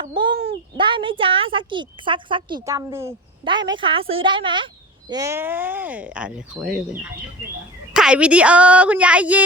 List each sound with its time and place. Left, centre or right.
0.0 s a sound: centre
0.4 s speech: right; by 6.7 s centre
7.9 s a woman's voice: centre